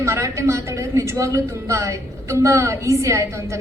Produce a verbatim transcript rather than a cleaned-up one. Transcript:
ಮರಾಠಿ ಮಾತಾಡೋದಕ್ಕೆ ನಿಜವಾಗ್ಲೂ ತುಂಬಾ ತುಂಬಾ ಈಸಿ ಆಯ್ತು ಅಂತ.